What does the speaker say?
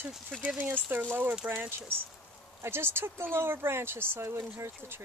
For giving us their lower branches. I just took the lower branches so I wouldn't hurt the tree.